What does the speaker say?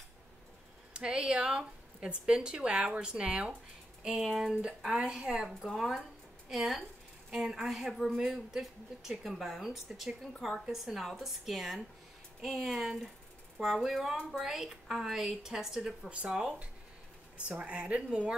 Hey y'all, it's been 2 hours now, and I have gone in and I have removed the chicken bones, the chicken carcass, and all the skin. And while we were on break, I tested it for salt, so I added more.